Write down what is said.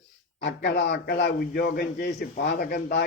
అక్కడ అక్కడ ఉద్యోగం చేసి పానకం తాగి.